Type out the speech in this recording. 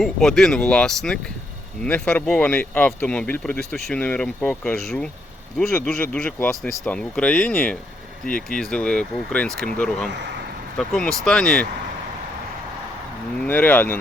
Був один власник, нефарбований автомобіль, пройдусь номером покажу. Дуже-дуже-дуже класний стан. В Україні, ті, які їздили по українським дорогам, в такому стані нереально.